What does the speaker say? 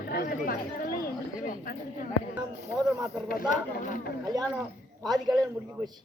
மோதிரம் மாத்திரம் தான் கல்யாணம் பாதி கல்யாணம் முடிஞ்சு போச்சு.